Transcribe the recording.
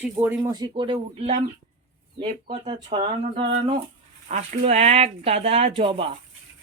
গড়িমসি করে উঠলাম, লেপ কথা ছড়ানো টড়ানো, আসলো এক গাদা জবা।